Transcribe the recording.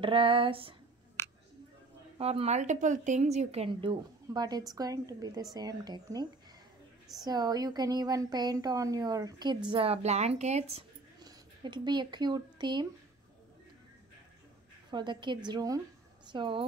Dress or multiple things you can do, but it's going to be the same technique. So you can even paint on your kids' blankets. It'll be a cute theme for the kids' room. So